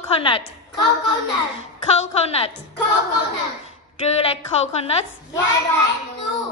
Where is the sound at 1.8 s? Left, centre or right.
Left.